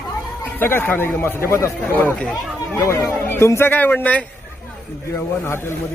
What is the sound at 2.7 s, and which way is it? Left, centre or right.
A man's voice, left.